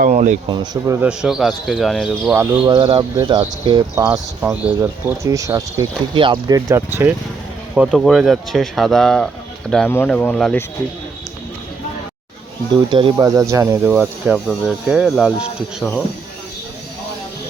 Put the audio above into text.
আসসালামু আলাইকুম সুপ্রিয় দর্শক, আজকে জানিয়ে দেবো আলুর বাজার আপডেট। আজকে 5/5/2025। আজকে কী কী আপডেট যাচ্ছে, কত করে যাচ্ছে সাদা ডায়মন্ড এবং লাল স্টিক দুইটারই বাজার জানিয়ে দেবো আজকে আপনাদেরকে, লাল স্টিক সহ।